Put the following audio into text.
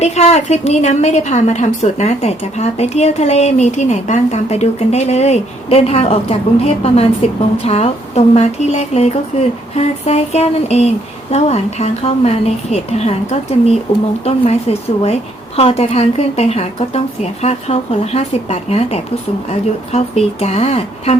ดีค่ะ คลิปนี้นะไม่ได้พามาทำสูตรนะ แต่จะพาไปเที่ยวทะเลมีที่ไหนบ้างตามไปดูกันได้เลย เดินทางออกจากกรุงเทพประมาณ 10โมงเช้า ตรงมาที่แรกเลยก็คือหาดทรายแก้วนั่นเอง ระหว่างทางเข้ามาในเขตทหารก็จะมีอุโมงค์ต้นไม้สวยๆ พอจะทางขึ้นไปหาดก็ต้องเสียค่าเข้าคนละ 50 บาทนะแต่ผู้สูงอายุเข้าฟรีจ้าทาง